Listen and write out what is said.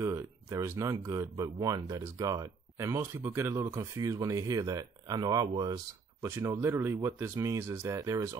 Good. There is none good but one, that is God. And most people get a little confused when they hear that. I know I was. But you know, literally what this means is that there is